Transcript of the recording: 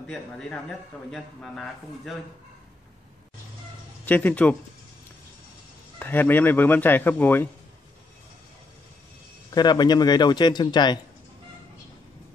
Tiện và dễ làm nhất cho bệnh nhân mà lá không bị rơi. Trên phim chụp, hẹn bệnh nhân này với mâm chày khớp gối, kết hợp bệnh nhân với gáy đầu trên xương chày.